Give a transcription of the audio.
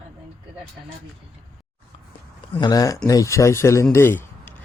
അതെനിക്ക് കെട്ടാൻ അറിയില്ലല്ലോ. അങ്ങനെ നൈഷായിഷലിന്റെ.